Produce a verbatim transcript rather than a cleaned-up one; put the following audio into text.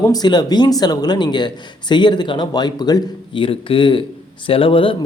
சில வீண் செலவுகளை நீங்கள் செய்யறதுக்கான வாய்ப்புகள் இருக்குது. செலவை.